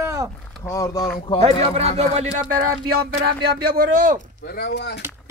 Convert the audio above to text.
کار دارم، کار دارم. بیا برم دنبال اینا، برم بیام، برم بیام، بیا برو. برو.